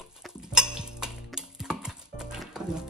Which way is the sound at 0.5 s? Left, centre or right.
Centre.